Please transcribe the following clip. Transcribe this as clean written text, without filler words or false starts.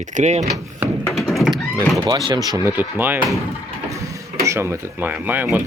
Відкриємо. Ми побачимо, що ми тут маємо. Що ми тут маємо? Маємо.